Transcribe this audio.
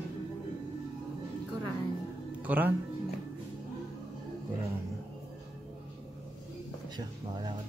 Quran. Quran? Quran. Siya, makalakad.